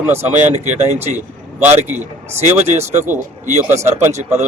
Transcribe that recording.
సమయాన్ని కేటాయించి వారికి సేవ చేసుటకు ఈ యొక్క సర్పంచ్ పదవి.